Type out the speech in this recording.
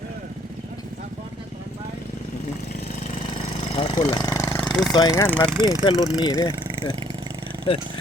เอาคนละผู้ซอยงานวัดนี่แต่รุ่นนี้เนี่ย